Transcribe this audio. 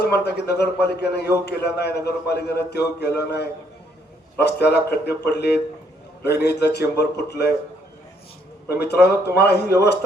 म्हणता की नगरपालिकेने येऊ केलं नाही, नगरपालिकेनं तेव केलं नाही, रस्त्याला खड्डे पडलेत, ड्रेनेजला चेंबर फुटलंय. पण मित्रांनो, तुम्हाला ही व्यवस्था.